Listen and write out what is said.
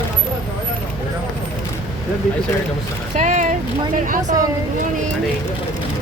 Hi sir, kamusta ka? Sir, Good morning po, sir. Good morning. Ano?